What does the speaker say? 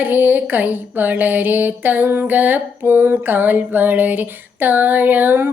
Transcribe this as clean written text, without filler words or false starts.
കൈ വളരെ തങ്കപ്പൂങ്കാൽ വളരെ താഴം.